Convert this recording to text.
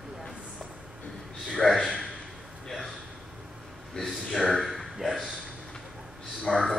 Yes. Mr. Gretsch? Yes. Mr. Jerk? Yes. Mrs. Marco?